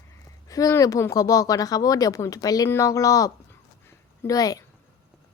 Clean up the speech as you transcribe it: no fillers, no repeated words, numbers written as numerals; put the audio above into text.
ซึ่งเดี๋ยวผมขอบอกก่อนนะครับว่าเดี๋ยวผมจะไปเล่นนอกรอบ ด้วย